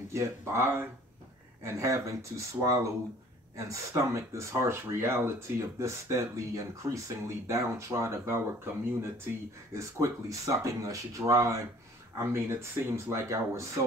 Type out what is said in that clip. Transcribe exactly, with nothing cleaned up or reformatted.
Get by and having to swallow and stomach this harsh reality of this steadily increasingly downtrodden of our community is quickly sucking us dry. I mean, it seems like our soul.